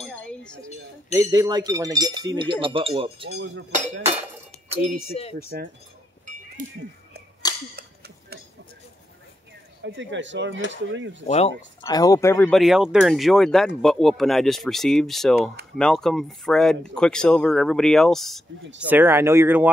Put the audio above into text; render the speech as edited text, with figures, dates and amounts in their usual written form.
Yeah, 86%. They like it when they see me get my butt whooped. What was her percent? 86%. I think I saw her miss the rings. Well, I hope everybody out there enjoyed that butt whooping I just received. So, Malcolm, Fred, Quicksilver, everybody else. Sarah, I know you're going to watch.